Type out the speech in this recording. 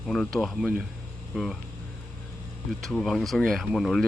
오늘 또 한번 그 유튜브 방송에 한번 올려.